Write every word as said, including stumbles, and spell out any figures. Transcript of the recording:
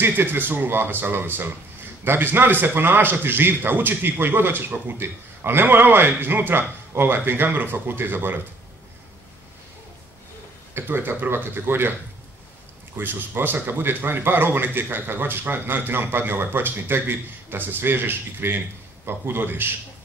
Univerzitet Resulullaha sallallahu alejhi ve sellem. Da bi znali se ponašati, živiti, a učiti koji god hoćeš fakultet. Ali nemoj ovaj iznutra, ovaj Pejgamberov fakultet zaboraviti. E to je ta prva kategorija koji su posao, kad budete klanjali, bar ovo negdje kad, kad hoćeš klanjati, naj ti nam padne ovaj početni tekbir, da se svežeš i kreni, pa kud odeš.